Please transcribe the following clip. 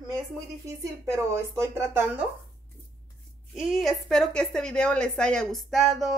Me es muy difícil, pero estoy tratando. Y espero que este video les haya gustado.